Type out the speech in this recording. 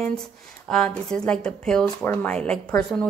This is like the pills for my like personal.